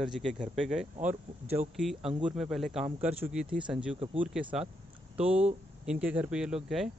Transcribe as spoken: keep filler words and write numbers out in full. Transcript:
जी के घर पे गए और जो कि अंगूर में पहले काम कर चुकी थी संजीव कपूर के साथ, तो इनके घर पे ये लोग गए।